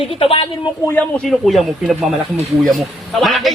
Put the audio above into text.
Sige, tawagin mo kuya mo. Sino kuya mo? Pinagmamalaki mo kuya mo. Tawagin.